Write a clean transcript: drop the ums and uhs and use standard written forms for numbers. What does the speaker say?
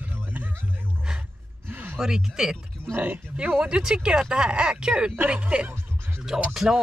På riktigt? Nej. Jo, du tycker att det här är kul på riktigt. Ja, klart.